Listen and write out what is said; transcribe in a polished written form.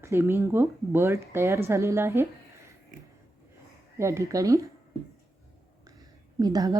Flamingo bird तयार झालेला आहे. या ठिकाणी मी धागा.